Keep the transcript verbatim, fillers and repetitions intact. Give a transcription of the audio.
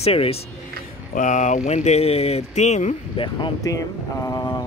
Series. Uh, when the team, the home team, uh,